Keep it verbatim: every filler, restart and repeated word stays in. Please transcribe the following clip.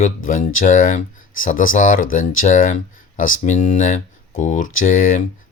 யுத்வஞ்ச சதசாரதஞ்ச அஸ்மின் கூர்ச்சே.